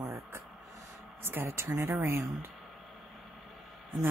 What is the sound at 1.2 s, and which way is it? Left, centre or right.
Speech, right.